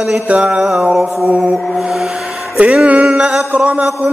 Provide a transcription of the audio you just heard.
لتعارفوا إن أكرمكم.